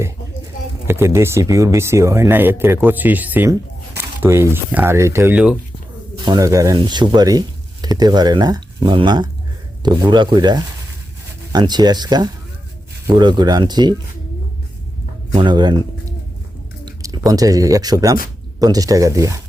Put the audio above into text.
একে দেশি পিওর বেশি হয় না, একে কচি সিম। তো এই আর এটা হইল মনে করেন সুপারি, খেতে পারে না আমার মা, তো গুঁড়া কইরা আনছি আজকা, গুঁড়া করে আনছি মনে করেন 50-100 গ্রাম 50 টাকা দিয়া।